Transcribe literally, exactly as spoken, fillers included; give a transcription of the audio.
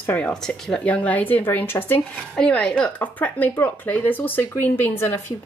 Very articulate young lady and very interesting. Anyway, look, I've prepped my broccoli. There's also green beans and a few